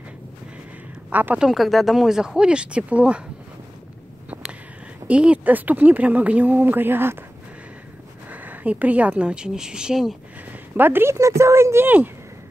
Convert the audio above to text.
А потом, когда домой заходишь, тепло. И ступни прям огнем горят. И приятное очень ощущение. Бодрит на целый день.